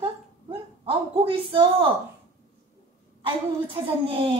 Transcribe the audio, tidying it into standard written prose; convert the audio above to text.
어, 거기 있어. 아이고, 찾았네.